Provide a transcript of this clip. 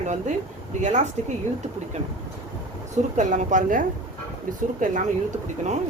வந்து இப்படி எலாஸ்டிக்கை இழுத்து பிடிக்கணும். சுருக்கம் இல்லாமல் பாருங்கள், இப்படி சுருக்கம் இல்லாமல் இழுத்து பிடிக்கணும்.